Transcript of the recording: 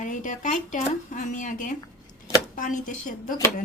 আর এইটা কাইটটা আমি আগে পানিতে সেদ্ধ করে।